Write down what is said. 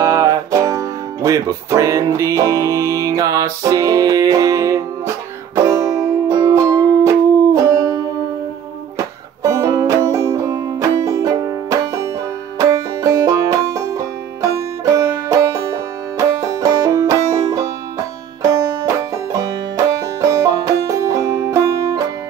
We're befriending ourselves.